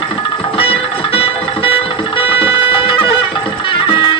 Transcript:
(no speech)